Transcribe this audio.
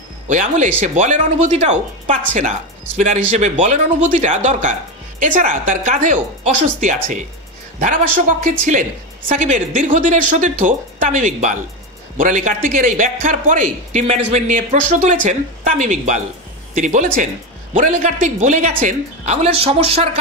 ওই আঙুলে সে বলের অনুভূতিটাও পাচ্ছে না। স্পিনার হিসেবে বলের অনুভূতিটা দরকার। এছাড়া তার কাঁধেও অস্বস্তি আছে। ধারাভাষ্য কক্ষে ছিলেন সাকিবের দীর্ঘদিনের সতীর্থ তামিম ইকবাল। মুরালি কার্তিকের এই ব্যাখ্যার পরেই টিম ম্যানেজমেন্ট নিয়ে প্রশ্ন তুলেছেন তামিম ইকবাল। তিনি বলেছেন, মুরালি কার্তিক বলে গেছেন আঙুলের সমস্যার।